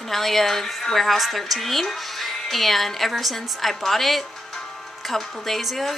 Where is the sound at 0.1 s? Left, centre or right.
Centre.